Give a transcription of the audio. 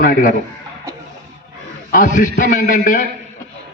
నాయుడు గారు. ఆ సిస్టమ్ ఏంటంటే,